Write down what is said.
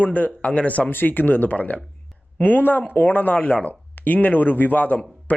കൊണ്ട് അങ്ങനെ സംശയിക്കുന്നു എന്ന് പറഞ്ഞാൽ, മൂന്നാം ഓണനാളിലാണോ ഇങ്ങനെ ഒരു വിവാദം?